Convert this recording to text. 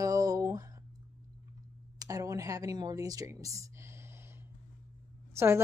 I don't want to have any more of these dreams. So I